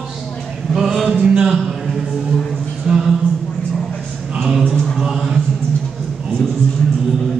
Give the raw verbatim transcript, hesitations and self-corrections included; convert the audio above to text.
But now I'm found out of line over.